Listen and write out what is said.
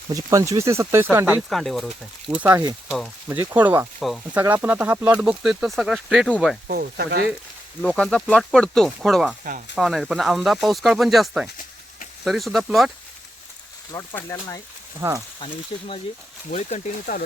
म्हणजे 25 ते 27 कांडी. 27 कांडेवर ऊस आहे. ऊस आहे. हो. म्हणजे खोडवा. हो. आणि सगळा आपण आता हा प्लॉट बघतोय तर सगळा स्ट्रेट उभा आहे. हो, सगळा. म्हणजे लोकांचा प्लॉट पडतो खोडवा पाहुणा, पण औंधा पाऊसकाळ पण जास्त आहे, तरी सुद्धा प्लॉट प्लॉट पडलेला नाही. आणि विशेष म्हणजे मुळे कंटिन्यू चालू.